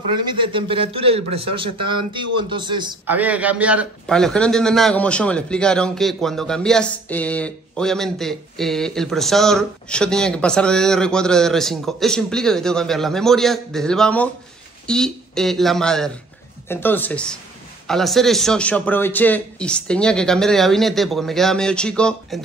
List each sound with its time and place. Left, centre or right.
0.3 s a man's voice: centre
3.1 s a man's voice: centre